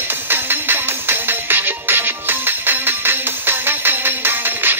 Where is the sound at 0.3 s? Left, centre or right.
Right.